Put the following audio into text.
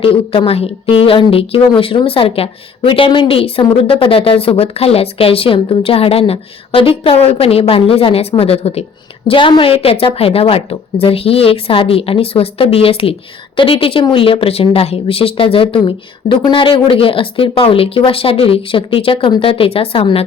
उत्तम आहे. ती अंडी किंवा मशरूम सारख्या व्हिटॅमिन डी समृद्ध पदार्थांसोबत खाल्ल्यास कॅल्शियम तुमच्या हाडांना अधिक प्रभावीपणे बांधले जाण्यास मदत होते, ज्यामुळे त्याचा फायदा वाढतो. जर ही एक साधी आणि स्वस्त बी असली तरी तिचे मूल्य प्रचंड आहे, विशेषतः जर तुम्ही दुखणारे गुडघे, अस्थिर पावले किंवा शारीरिक शक्तीच्या कमतरतेचा सामना.